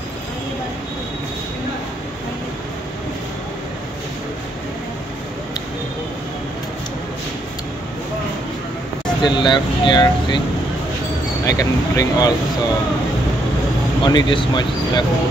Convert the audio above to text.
Still left here, see, I can drink all, so only this much is left.